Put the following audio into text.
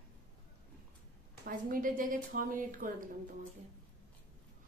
5 মিনিটের জায়গায় 6 মিনিট করে দিলাম তোমাকে।